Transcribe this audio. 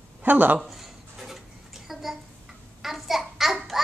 Hello.